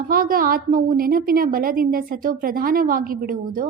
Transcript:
ಯಾವಾಗ ಆತ್ಮವು ನೆನಪಿನ ಬಲದಿಂದ ಸತೋಪ್ರಧಾನವಾಗಿ ಬಿಡುವುದೋ.